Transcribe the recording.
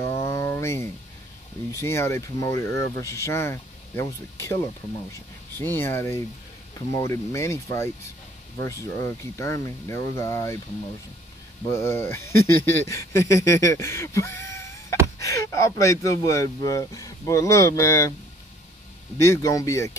All in. You seen how they promoted Earl versus Shine? That was a killer promotion. Seen how they promoted Manny fights versus Keith Thurman? That was an alright promotion. But I play too much, bro. But look, man, this gonna be a